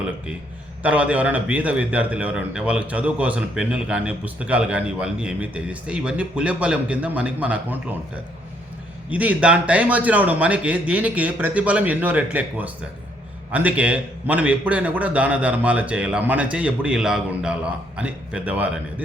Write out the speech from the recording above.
వాళ్ళకి, తర్వాత ఎవరైనా బీద విద్యార్థులు ఎవరైనా ఉంటే వాళ్ళకి చదువు కోసం పెన్నులు కానీ పుస్తకాలు కానీ ఇవన్నీ ఏమీ తెస్తే ఇవన్నీ పుణ్యఫలం కింద మనకి మన అకౌంట్లో ఉంటుంది. ఇది దాని టైం వచ్చినప్పుడు మనకి దీనికి ప్రతిఫలం ఎన్నో రెట్లు ఎక్కువ వస్తుంది. అందుకే మనం ఎప్పుడైనా కూడా దాన ధర్మాలు చేయాలా, మన చేయి ఎప్పుడు ఇలాగ ఉండాలా అని పెద్దవారు అనేది.